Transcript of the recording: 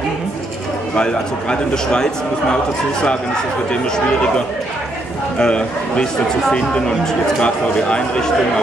Weil also gerade in der Schweiz, muss man auch dazu sagen, es wird immer schwieriger, Priester zu finden und jetzt gerade vor der Einrichtung.